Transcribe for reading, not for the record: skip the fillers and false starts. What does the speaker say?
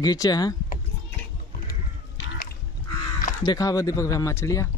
घीचे हैं। देखा दीपक भैया मछलियाँ।